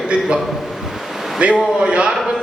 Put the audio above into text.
ವ್ಯಕ್ತಿತ್ವ. ನೀವು ಯಾರು ಬಂದು.